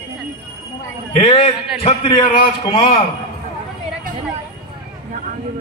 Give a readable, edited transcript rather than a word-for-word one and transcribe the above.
हे क्षत्रिय राजकुमार।